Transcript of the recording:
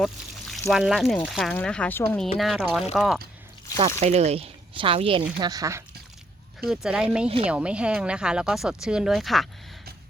วันละ1ครั้งนะคะ ช่วงนี้หน้าร้อนก็ จัดไปเลยเช้าเย็นนะคะ พืชจะได้ไม่เหี่ยวไม่แห้งนะคะ แล้วก็สดชื่นด้วยค่ะ